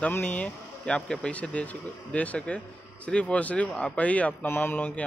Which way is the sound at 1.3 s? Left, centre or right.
Left.